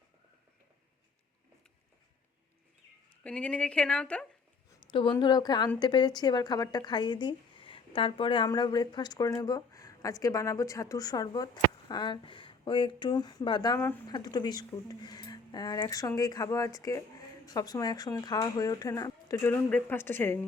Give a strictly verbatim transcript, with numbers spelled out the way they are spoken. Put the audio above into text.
নিজে নিজে খেয়ে নাও তো। তো বন্ধুরা, ওকে আনতে পেরেছি, এবার খাবারটা খাইয়ে দিই, তারপরে আমরা ব্রেকফাস্ট করে নেব। আজকে বানাবো ছাতুর শরবত আর ওই একটু বাদাম আর দুটো বিস্কুট, আর একসঙ্গেই খাবো আজকে, সবসময় একসঙ্গে খাওয়া হয়ে ওঠে না। তো চলুন ব্রেকফাস্টটা সেরে নিই।